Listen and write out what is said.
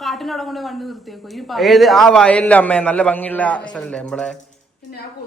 കാട്ടിനവിടെ കൊണ്ട് വണ്ടി നിർത്തിയേക്കോ ഇനി. ഏത് ആ വയലിലെ അമ്മേ, നല്ല ഭംഗിയുള്ള സ്ഥലല്ലേ നമ്മളെ. പിന്നെ ആ.